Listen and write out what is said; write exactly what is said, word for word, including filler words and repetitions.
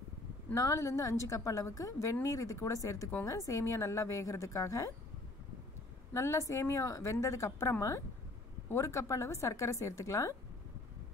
நாலுலேருந்து அஞ்சு கப் அளவுக்கு வெந்நீர் இது கூட சேர்த்துக்கோங்க, சேமியா நல்லா வேகிறதுக்காக. நல்லா சேமியா வெந்ததுக்கு அப்புறமா ஒரு கப் அளவு சர்க்கரை சேர்த்துக்கலாம்.